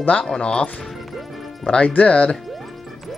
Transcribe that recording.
That one off, but I did.